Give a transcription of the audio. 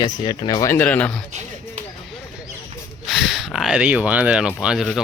છીએ એટલે વાંદરાના આ રહ્યું વાંદરાનું પાંજરું તો.